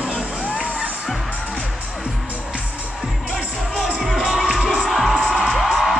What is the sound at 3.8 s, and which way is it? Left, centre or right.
Music, centre.